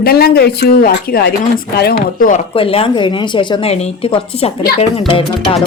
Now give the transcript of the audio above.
ഫുഡെല്ലാം കഴിച്ചു, ബാക്കി കാര്യങ്ങൾ നിസ്കാരവും ഓത്തും ഉറക്കം എല്ലാം കഴിഞ്ഞതിന് ശേഷം ഒന്ന് എണീറ്റ് കുറച്ച് ചക്കരക്കിഴങ്ങ് ഉണ്ടായിരുന്നു കേട്ടോ.